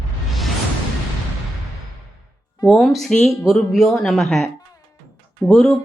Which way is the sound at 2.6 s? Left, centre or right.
Centre.